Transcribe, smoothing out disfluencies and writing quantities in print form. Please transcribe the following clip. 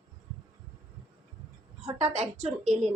হঠাৎ একজন এলেন।